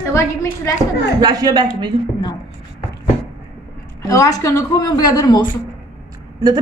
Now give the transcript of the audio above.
Eu gosto de misturar essas duas. Já tinha aberto comido? Não. Eu acho que eu nunca comi um brigadeiro moça. Eu